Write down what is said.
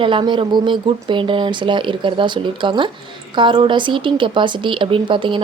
எல்லாமே ரொம்பவுமே குட் மெயின்டெனன்ஸில் இருக்கிறதா சொல்லியிருக்காங்க. காரோட சீட்டிங் கெப்பாசிட்டி அப்படின்னு பார்த்தீங்கன்னா.